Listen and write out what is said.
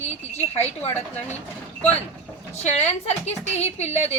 तिची हाईट वाढत नाही, पण शेळ्यांसारखीच ती ही पिल्लं देते.